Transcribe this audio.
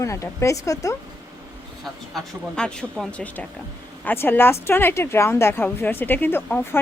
ওনাটা প্রাইস কত? 850। 850 টাকা। আচ্ছা, লাস্ট ওয়ান একটা গ্রাউন্ড দেখাবো ভিউয়ার্স, এটা কিন্তু অফার।